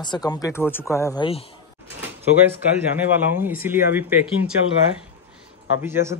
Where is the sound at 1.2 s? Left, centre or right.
Centre.